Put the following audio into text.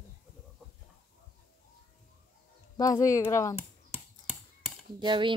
Vas a seguir grabando. Ya vino.